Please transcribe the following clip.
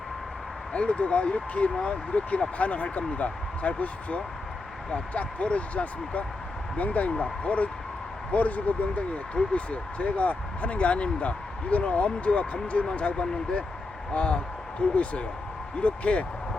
엘로드가 이렇게나 이렇게나 반응할 겁니다. 잘 보십시오. 자, 쫙 벌어지지 않습니까? 명당입니다. 벌어지고 명당이 돌고 있어요. 제가 하는 게 아닙니다. 이거는 엄지와 검지만 잡았는데 돌고 있어요. 이렇게.